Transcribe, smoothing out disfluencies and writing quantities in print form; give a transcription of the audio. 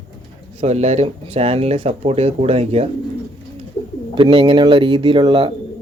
So എല്ലാവരും channel support ചെയ്ത് കൂടെ നിൽക്കുക. പിന്നെ ഇങ്ങനെയുള്ള രീതിയിലുള്ള